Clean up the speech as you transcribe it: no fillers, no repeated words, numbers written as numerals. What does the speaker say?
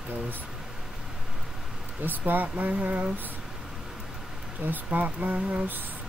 Those. Just bought my house. Just bought my house.